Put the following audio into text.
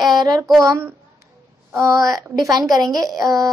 Error को हम define करेंगे।